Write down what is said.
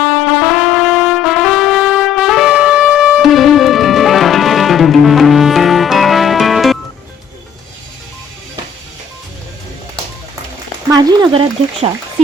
माजी नगराध्यक्षा.